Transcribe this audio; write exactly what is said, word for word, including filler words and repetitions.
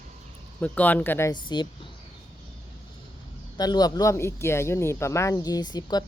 เมื่อก่อนก็ได้สิบ แต่รวบรวมอีเกียอยู่นี่ประมาณยี่สิบกว่า